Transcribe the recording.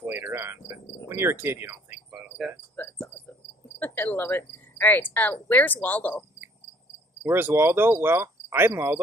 Later on, but when you're a kid, you don't think about all that. That's awesome. I love it. All right, where's Waldo? Where's Waldo? Well, I'm Waldo.